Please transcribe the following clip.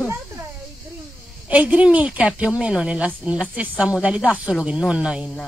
E il Green Milk è più o meno nella stessa modalità, solo che non in